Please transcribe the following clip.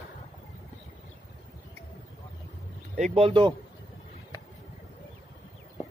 1 ball 2.